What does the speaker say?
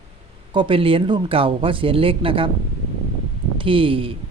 ก็เป็นเหรียญรุ่นเก่าพระเศียรเล็กนะครับ ที่